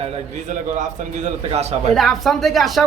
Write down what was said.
এটা গ্রিজেলের ঘর, আফসান গ্রিজেল থেকে আসা ভাই। এটা আফসান থেকে আসা।